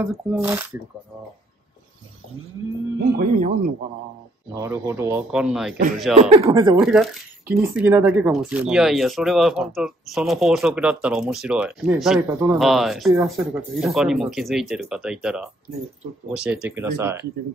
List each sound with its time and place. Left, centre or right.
0.0 s speech: centre
3.2 s speech: right
4.6 s speech: centre
6.3 s speech: centre
6.8 s speech: centre
12.5 s speech: centre